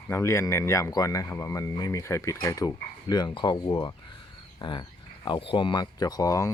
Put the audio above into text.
นำเรียนเน้นย้ำก่อนนะครับ ว่ามันไม่มีใครผิดใครถูกเรื่องคอกวัว เอาความมักเจ้าของ